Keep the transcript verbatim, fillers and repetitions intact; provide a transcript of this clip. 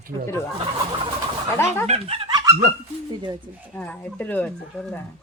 എട്ട് രൂപ. എടാ, എടാ. ആ, എട്ട് രൂപ വെച്ചിട്ടല്ലേ?